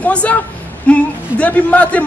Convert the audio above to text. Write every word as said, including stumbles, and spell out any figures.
Konsa, depi maten.